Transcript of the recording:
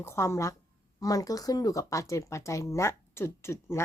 ความรักมันก็ขึ้นอยู่กับปัจจัยณจุดจุดณ